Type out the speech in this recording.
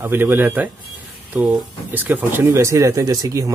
Available रहता है। तो इसके फंक्शन भी वैसे ही रहते हैं जैसे कि।